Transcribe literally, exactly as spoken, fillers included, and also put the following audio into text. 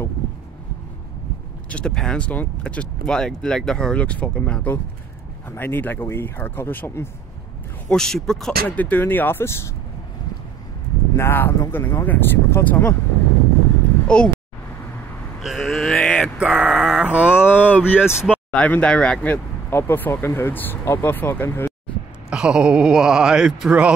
Just depends, don't it? Just well, like, like the hair looks fucking mental. I might need like a wee haircut or something. Or supercut like they do in the office. Nah, I'm not gonna, I'm not gonna supercuts, am I? Oh. Liquor Hub, yes, man. Live and direct, mate. Up a fucking hoods. Up a fucking hoods. Oh, why, bro?